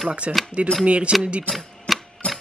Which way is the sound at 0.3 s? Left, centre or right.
Right.